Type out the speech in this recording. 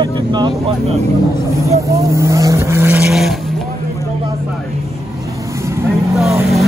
Did not want them.